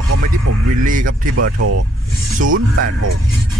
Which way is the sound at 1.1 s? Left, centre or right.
Right.